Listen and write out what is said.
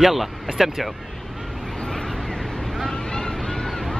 يلا استمتعوا.